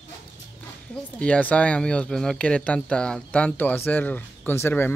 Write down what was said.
Y ya saben, amigos, pues no quiere tanto hacer conserva de